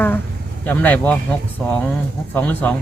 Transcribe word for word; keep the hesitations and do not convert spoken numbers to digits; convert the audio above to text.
จำได้บ่หกสองหกสองหรือสอง